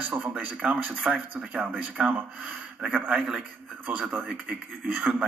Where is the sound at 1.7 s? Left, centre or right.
Right.